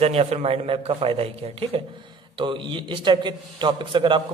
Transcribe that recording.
या फिर mind map का फ़ायदा ही क्या है, ठीक है। तो ये इस टाइप के टॉपिक्स अगर आपको।